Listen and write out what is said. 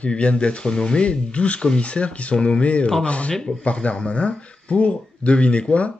Qui viennent d'être nommés, 12 commissaires qui sont nommés par Darmanin pour, devinez quoi?